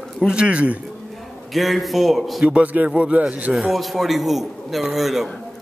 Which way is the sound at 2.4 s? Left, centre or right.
Right.